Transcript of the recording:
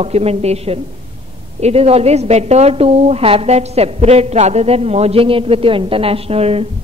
Documentation. It is always better to have that separate rather than merging it with your international.